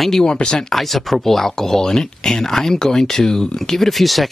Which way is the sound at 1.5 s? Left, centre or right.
Centre.